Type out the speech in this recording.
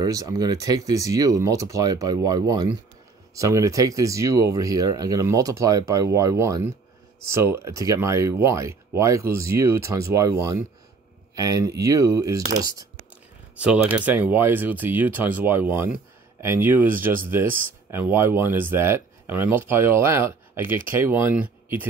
I'm going to take this u and multiply it by y1. So I'm going to take this u over here. I'm going to multiply it by y1. So to get my y. Y equals u times y1. And u is just, so like I'm saying, y is equal to u times y1. And u is just this, and y1 is that. And when I multiply it all out, I get k1 e to